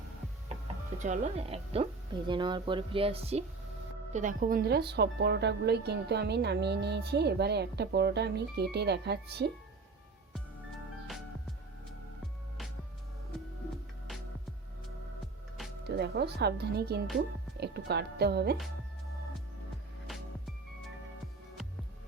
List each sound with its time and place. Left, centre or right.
0.9 s a woman's voice: right
15.9 s a woman's voice: right